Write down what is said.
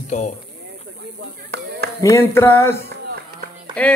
Mientras.